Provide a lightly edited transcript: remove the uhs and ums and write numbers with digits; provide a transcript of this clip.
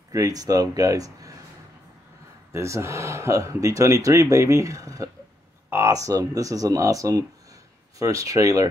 Great stuff, guys. This D23, baby. Awesome. This is an awesome first trailer.